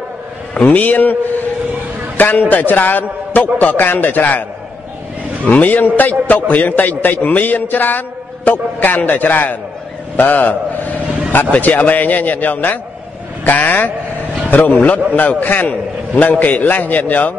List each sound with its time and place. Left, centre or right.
0.7 s a man's voice: left
5.5 s a man's voice: left